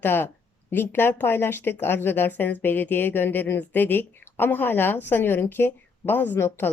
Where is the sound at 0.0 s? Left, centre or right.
Left.